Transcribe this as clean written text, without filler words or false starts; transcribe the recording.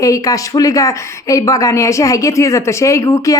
এই কাশফুলি এই বাগানে এসে হাইগে থুয়ে যেত, সেই গু কি।